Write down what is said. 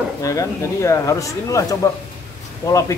Ya kan? Jadi ya harus inilah coba pola pikir.